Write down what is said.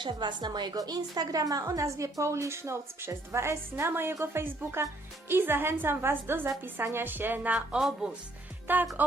Was na mojego Instagrama o nazwie Polish Notes przez 2S, na mojego Facebooka i zachęcam Was do zapisania się na obóz. Tak,